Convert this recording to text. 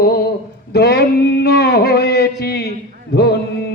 ধন্য হয়েছি, ধন্য।